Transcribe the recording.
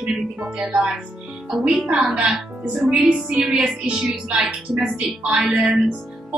Anything of their life. And we found that there's some really serious issues like domestic violence,